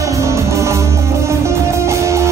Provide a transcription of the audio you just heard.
(no speech)